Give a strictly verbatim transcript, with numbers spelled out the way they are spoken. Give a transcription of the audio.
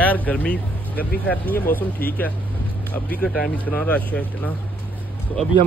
यार गर्मी गर्मी खैर नहीं है, मौसम ठीक है। अभी का टाइम इतना रश है इतना। तो अभी हम।